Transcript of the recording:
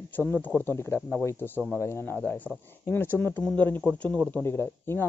ചൊന്നിട്ട് കൊടുത്തോണ്ടിരിക്കിടാർ. നവൈത്തു Zouma ഗദിൻ അദാഇ ഫർദ് ഇങ്ങനെ ചൊന്നിട്ട് മുന്തുറഞ്ഞ് ചൊന്ന് കൊടുത്തോണ്ടിരിക്കിടാർ. ഇങ്ങനെ.